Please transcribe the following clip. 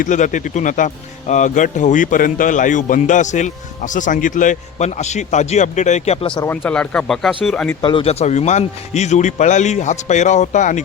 जाते तिथून आता गट होईपर्यंत लाईव्ह बंद असेल असं सांगितलं आहे. पण अशी ताजी अपडेट आहे की आपला सर्वांचा लाडका बकासूर आणि तळोजाचा विमान ही जोडी पळाली, हाच पैरा होता आणि.